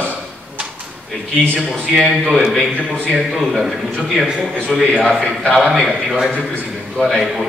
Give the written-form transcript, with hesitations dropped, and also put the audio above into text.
Del 15%, del 20% durante mucho tiempo. Eso le afectaba negativamente el crecimiento a la economía.